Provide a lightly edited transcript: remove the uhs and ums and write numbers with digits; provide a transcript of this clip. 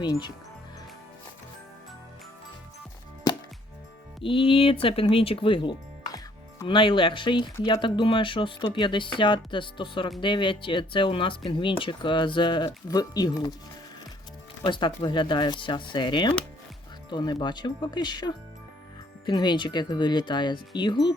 Пінгвінчик. І це пінгвінчик в іглу. Найлегший, я так думаю, що 150, 149 це у нас пінгвінчик в іглу. Ось так виглядає вся серія. Хто не бачив поки що. Пінгвінчик, який вилітає з іглу.